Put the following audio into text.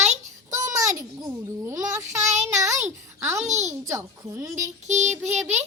তোমার গুরু মশাই নাই। আমি যখন দেখি ভেবে।